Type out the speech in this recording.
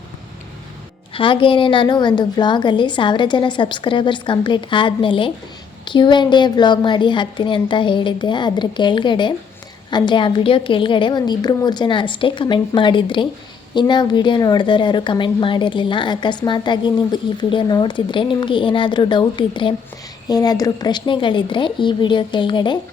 ಹಾಗೆಯೇ ನಾನು ಒಂದು ವ್ಲಾಗಲ್ಲಿ 1000 ಜನ ಸಬ್ಸ್ಕ್ರೈಬರ್ಸ್ ಕಂಪ್ಲೀಟ್ ಆದಮೇಲೆ Q&A vlog ಮಾಡಿ ಹಾಕ್ತೀನಿ ಅಂತ ಹೇಳಿದ್ದೆ. ಅದ್ರ ಕೆಳಗಡೆ, ಅಂದರೆ ಆ ವಿಡಿಯೋ ಕೆಳಗಡೆ ಒಂದು ಇಬ್ಬರು ಮೂರು ಜನ ಅಷ್ಟೇ ಕಮೆಂಟ್ ಮಾಡಿದ್ರಿ. ಇನ್ನು ವಿಡಿಯೋ ನೋಡಿದವ್ರು ಯಾರೂ ಕಮೆಂಟ್ ಮಾಡಿರಲಿಲ್ಲ. ಅಕಸ್ಮಾತಾಗಿ ನೀವು ಈ ವಿಡಿಯೋ ನೋಡ್ತಿದ್ರೆ, ನಿಮಗೆ ಏನಾದರೂ ಡೌಟ್ ಇದ್ದರೆ, ಏನಾದರೂ ಪ್ರಶ್ನೆಗಳಿದ್ದರೆ ಈ ವಿಡಿಯೋ ಕೆಳಗಡೆ.